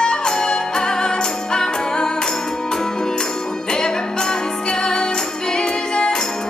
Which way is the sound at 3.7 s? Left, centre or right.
Centre.